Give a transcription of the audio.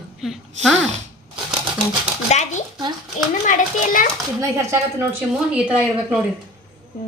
ಹಾಂ. ದಾದಿ, ಏನು ಮಾಡತ್ತಿ ಇಲ್ಲ? ಇದನ್ನ ಹೆಚ್ಚಾಗತ್ತೆ ನೋಡಿ ಶಿಮ್ಮು, ಈ ಥರ ಇರ್ಬೇಕು ನೋಡಿ.